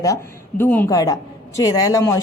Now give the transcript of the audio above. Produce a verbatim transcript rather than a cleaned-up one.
धुवून काढा. चेहऱ्याला मॉइश्चर.